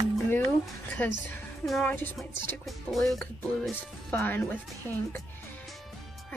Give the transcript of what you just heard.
Blue, because, no, I just might stick with blue because blue is fun with pink.